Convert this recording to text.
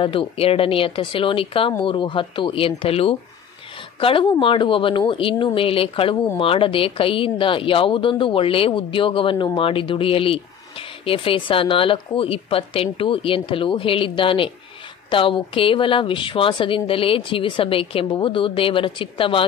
2 ಥೆಸಲೋನಿಕ 3:10 ಎಂತಲೂ, ಕಳವು ಮಾಡುವವನು ಇನ್ನು ಮೇಲೆ ಕಳವು ಮಾಡದೆ ಕೈಯಿಂದ ಯಾವುದೊಂದು ಒಳ್ಳೆಯ ಉದ್ಯೋಗವನ್ನು ಮಾಡಿ ದುಡಿಯಲಿ, ಎಫೆಸ 4:28 ಎಂತಲೂ ಹೇಳಿದ್ದಾನೆ. ತಾವು ಕೇವಲ ವಿಶ್ವಾಸದಿಂದಲೇ ಜೀವಿಸಬೇಕೆಂಬುದು ದೇವರ ಚಿತ್ತವಾಗಿ.